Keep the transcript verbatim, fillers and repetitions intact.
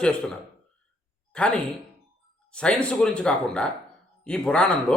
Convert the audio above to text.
చేస్తున్నారు. కానీ సైన్స్ గురించి కాకుండా ఈ పురాణంలో.